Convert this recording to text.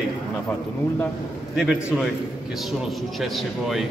Non ha fatto nulla, le persone che sono successe poi.